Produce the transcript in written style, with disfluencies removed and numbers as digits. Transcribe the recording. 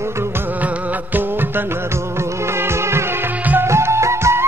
رواں تون ته نه رو.